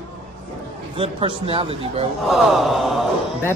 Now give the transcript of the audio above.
Good personality, bro. That.